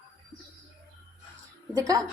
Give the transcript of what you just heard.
ಇದಕ್ಕೆ.